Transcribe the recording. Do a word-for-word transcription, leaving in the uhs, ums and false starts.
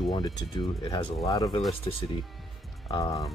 Want it to do. It has a lot of elasticity. Um,